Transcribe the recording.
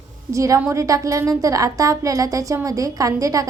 जिरा मोहरी टाकल्यानंतर आता आपल्याला त्याच्यामध्ये कांदे टाकायचे.